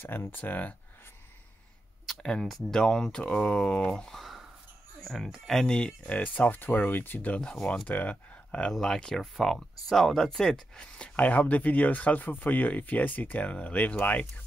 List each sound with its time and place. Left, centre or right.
0.0 s speech: left
2.0 s speech: centre
7.5 s speech: centre
7.9 s speech: left